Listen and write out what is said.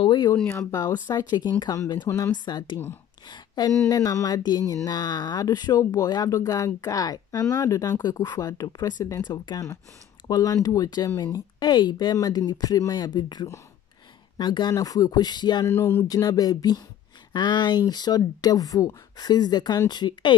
Wei yɛ onua baa wo side chicken incumbent honam sardine. Ɛnnɛ na m'adeɛ nyinaa Ado show boy, Ado guy, Nana Addo Dankwa Akufo-Addo, President of Ghana, wɔland wɔ Germany. Ei, bɛrima de ne pire man abɛduru. Na Ghanafoɔ ɛkɔhyia no na wɔn gyina baabi. Ae, short devil, face the country. Ei.